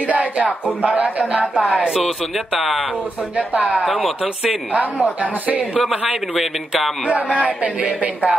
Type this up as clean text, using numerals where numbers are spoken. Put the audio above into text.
ที่ได้จากคุณพระรัตนตรัย สู่สุญญตา สู่สุญญตา ทั้งหมดทั้งสิ้น ทั้งหมดทั้งสิ้น เพื่อไม่ให้เป็นเวรเป็นกรรม เพื่อไม่ให้เป็นเวรเป็นกรรม